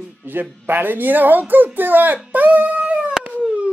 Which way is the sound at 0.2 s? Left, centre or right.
Right.